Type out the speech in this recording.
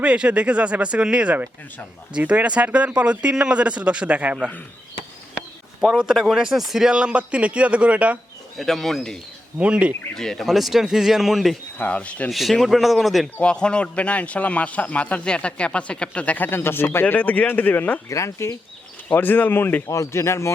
এসে দেখে যাচাই বাছাই করে নিয়ে যাবে। ইনশাল্লাহ। জি, তো এটা সাইড করে দেন, পরবর্তী 3 নম্বর যেটা ছিল দর্শক দেখাই আমরা। পরবর্তীটা গনে আসছেন সিরিয়াল নাম্বার 3-এ, কি জাতের গরু এটা? এটা মুন্ডি। মুন্ডি। জি, এটা হলস্টেইন ফ্রিজিয়ান মুন্ডি। হ্যাঁ, হলস্টেইন। শিং উঠবে না তো কোনোদিন? কখনো উঠবে না ইনশাল্লাহ। মাথার যে একটা ক্যাপ আছে, ক্যাপটা দেখাই দেন দর্শক ভাই। এটা তো গ্যারান্টি দিবেন না? গ্যারান্টি। অরিজিনাল মুন্ডি। অরিজিনাল।